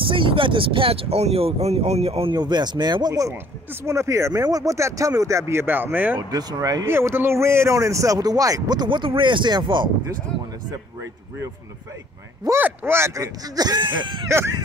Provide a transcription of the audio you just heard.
See, you got this patch on your vest, man. What? This one up here, man. What that? Tell me what that be about, man. Oh, this one right here? Yeah, with the little red on it and stuff, with the white. What the red stand for? This the one that separates the real from the fake, man. What? What?